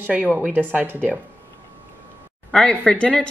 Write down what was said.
Show you what we decide to do. All right, for dinner